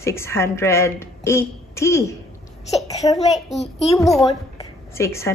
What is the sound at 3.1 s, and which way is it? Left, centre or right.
Speech, centre.